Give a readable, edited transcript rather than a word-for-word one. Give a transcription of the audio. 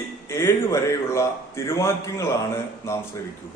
7 വരെയുള്ള തിരുവാക്യങ്ങളാണ് നാം ശ്രവിക്കുക.